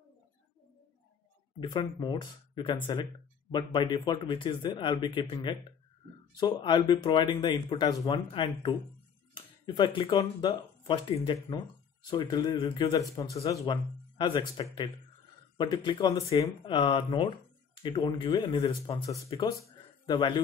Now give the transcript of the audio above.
Different modes you can select, but by default which is there, I'll be keeping it. So I'll be providing the input as 1 and 2. If I click on the first inject node, so it will give the responses as 1 as expected. But you click on the same node, it won't give you any responses because the value